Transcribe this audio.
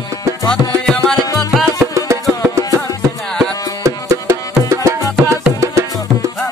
তুই আমার কথা শুন গো ভাবিস না তুই। আমার কথা শুন গো।